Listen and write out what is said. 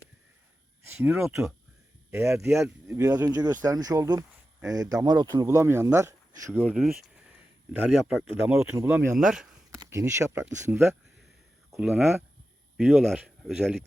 Sinir otu. Eğer diğer biraz önce göstermiş olduğum damar otunu bulamayanlar, şu gördüğünüz dar yapraklı damar otunu bulamayanlar geniş yapraklısını da kullanabiliyorlar. Özellikle.